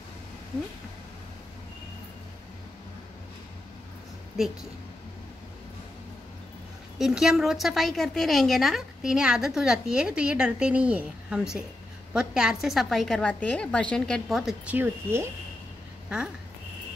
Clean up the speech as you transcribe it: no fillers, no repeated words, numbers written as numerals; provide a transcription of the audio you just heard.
देखिए, इनकी हम रोज़ सफाई करते रहेंगे ना तो इन्हें आदत हो जाती है, तो ये डरते नहीं है हमसे, बहुत प्यार से सफाई करवाते हैं। पर्शियन कैट बहुत अच्छी होती है। हाँ।